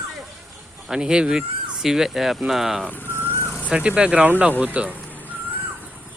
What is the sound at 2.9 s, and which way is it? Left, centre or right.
Vehicle, left.